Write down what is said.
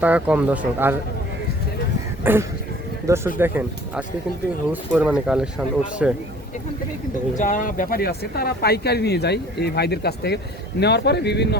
টাকা কম দর্শক। আর দর্শক দেখেন, আজকে কিন্তু হিউজ পরিমাণে কালেকশন উঠছে। এখান থেকে কিন্তু যারা ব্যাপারী আছে তারা পাইকারি নিয়ে যায় এই ভাইদের কাছ থেকে, নেওয়ার পরে বিভিন্ন।